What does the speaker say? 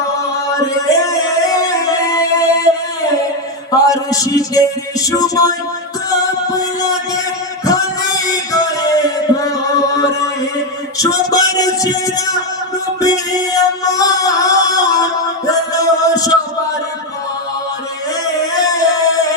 করে। আর শীতের সময় কাপ লাগে খালি গায়ে ঘরে, সবার সেরা নবী আমার এলো সবার পরে।